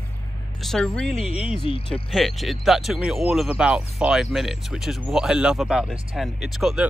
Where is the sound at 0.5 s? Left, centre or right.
Centre.